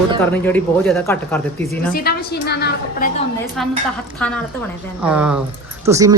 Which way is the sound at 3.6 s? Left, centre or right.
Centre.